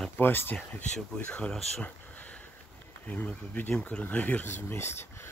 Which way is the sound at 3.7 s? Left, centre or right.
Centre.